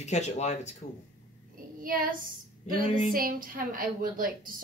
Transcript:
You catch it live, it's cool. Yes, but at the same time, I would like to